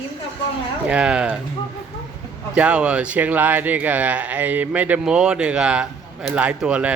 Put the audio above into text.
ยิ้มเข้ากล้องแล้ว เจ้าเชียงรายนี่ก็ไอ้ไม่ได้โม้นี่ก็หลายตัวแล้ว.